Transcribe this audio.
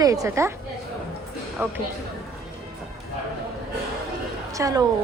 यायचं का? ओके, चलो.